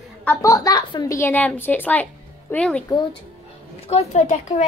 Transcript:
I bought that from B&M, so it's like really good. It's good for decorating.